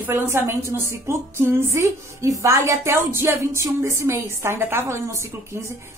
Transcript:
Foi lançamento no ciclo 15 e vale até o dia 21 desse mês, tá? Ainda tá valendo no ciclo 15.